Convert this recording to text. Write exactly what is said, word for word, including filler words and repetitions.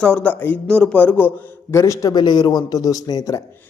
ಸಾವಿರದ ಐದುನೂರು ರೂಪಾಯಿವರೆಗೂ ಗರಿಷ್ಠ ಬೆಲೆ ಇರುವಂಥದ್ದು ಸ್ನೇಹಿತರೆ.